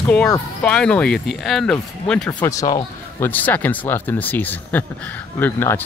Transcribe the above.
Score finally at the end of winter futsal with seconds left in the season. Luke notches.